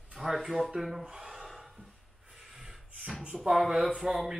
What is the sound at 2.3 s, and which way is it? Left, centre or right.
Beatboxing, centre.